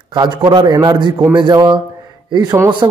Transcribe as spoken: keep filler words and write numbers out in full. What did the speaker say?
কাজ করার এনার্জি কমে যাওয়া, এই সমস্যা।